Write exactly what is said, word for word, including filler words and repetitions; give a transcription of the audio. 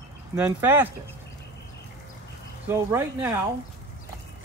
And then fastest. So right now,